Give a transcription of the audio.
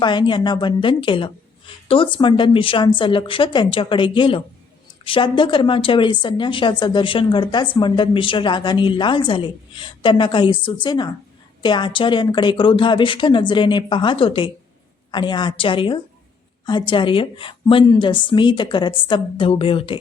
पायन यांना वंदन केलं. तोच मंडन मिश्रांचं लक्ष त्यांच्याकडे गेलं. श्राद्धकर्माच्या वेळी संन्याशाचं दर्शन घडताच मंडन मिश्र रागाने लाल झाले. त्यांना काही सुचेना. ते आचार्यांकडे क्रोधाविष्ट नजरेने पाहत होते आणि आचार्य मंद स्मित करत स्तब्ध उभे होते.